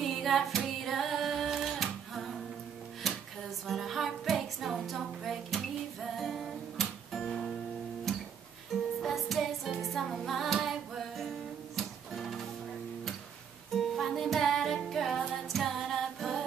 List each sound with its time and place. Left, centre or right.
0.0 s child singing: centre
0.8 s singing: centre
3.6 s music: centre
8.1 s guitar: centre
8.7 s music: centre
13.7 s music: centre